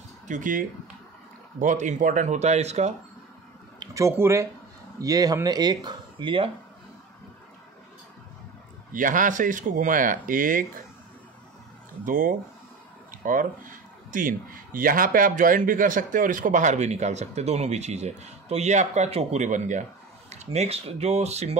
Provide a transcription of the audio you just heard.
क्योंकि बहुत इंपॉर्टेंट होता है इसका। चोकुरे ये हमने एक लिया, यहाँ से इसको घुमाया, 1 2 और 3। यहाँ पे आप जॉइंट भी कर सकते हैं और इसको बाहर भी निकाल सकते हैं, दोनों भी चीज़ें। तो ये आपका चोकुरे बन गया। नेक्स्ट जो सिंबल।